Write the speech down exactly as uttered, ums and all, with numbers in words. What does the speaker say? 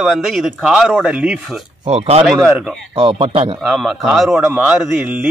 வந்து இது காரோட லீஃப். ஓ, கார் வளைவா இருக்கும். ஓ, பட்டாங்க. ஆமா, காரோட மாருதி.